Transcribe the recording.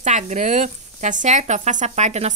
Instagram, tá certo? Ó, faça parte da nossa